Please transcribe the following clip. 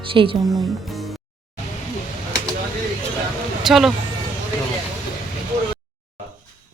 সেই জন্যই। চলো।